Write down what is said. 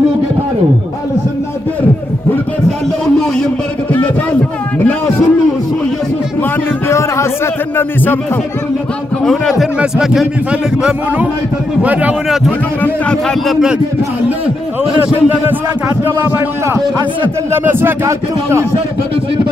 ጌታ ነው። ቃል ስናገር ጉልበት ያለው ሁሉ ይንበረከክለታል። ምላስ ሁሉ እሱ ኢየሱስ ማንም ቢሆን ሐሰትን ነው የሚሰብከው። እውነትን መስበክ የሚፈልግ በሙሉ ወደ እውነት ሁሉ መምጣት አለበት። እውነትን ለመስበክ አደባባይ ውጣ፣ ሐሰትን ለመስበክ አትውጣ።